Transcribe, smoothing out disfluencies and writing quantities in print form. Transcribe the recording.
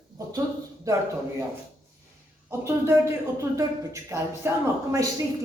34 oluyor. 34, 34,5 elbise ama kumaşı.